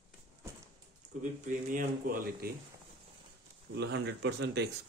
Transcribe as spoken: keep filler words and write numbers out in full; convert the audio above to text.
খুবই premium quality, এগুলো hundred percent.